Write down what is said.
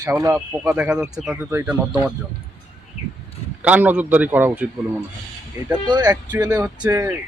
শ্যাওলা পোকা দেখা যাচ্ছে, তাতে তো এটা নর্দমার জল। কার নজরদারি করা উচিত বলে মনে হয়? এটা তো অ্যাকচুয়ালি হচ্ছে।